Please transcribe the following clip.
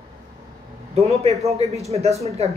दोनों पेपरों के बीच में 10 मिनट का।